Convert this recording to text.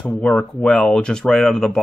to work well just right out of the